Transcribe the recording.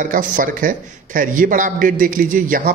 का फर्क है। खैर ये बड़ा अपडेट देख लीजिए। यहाँ।